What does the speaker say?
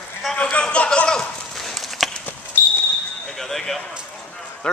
Go, go, go, go, go! There you go, there you go.